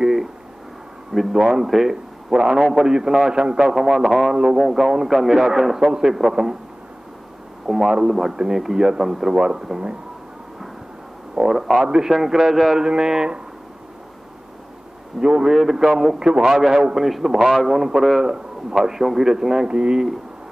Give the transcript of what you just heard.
के विद्वान थे। पुराणों पर जितना शंका समाधान लोगों का, उनका निराकरण सबसे प्रथम कुमारिल भट्ट ने किया तंत्र वार्तिक में। और आद्य शंकराचार्य ने जो वेद का मुख्य भाग है उपनिषद भाग, उन पर भाष्यों की रचना की।